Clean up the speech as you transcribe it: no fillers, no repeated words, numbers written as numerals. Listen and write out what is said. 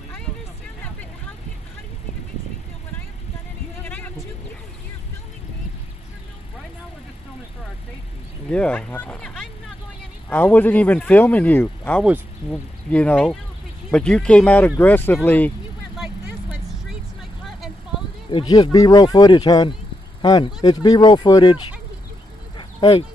I understand that, but how do you think it makes me feel when I haven't done anything and I have two people here filming me for no reason? Right now, we're just filming for our safety. Yeah. I'm not going any further. I wasn't even filming you. I was, you know, but you came out aggressively. He went like this, went straight to my car and followed it. It's just B-roll footage, hun. Hun, it's B-roll footage. Hey.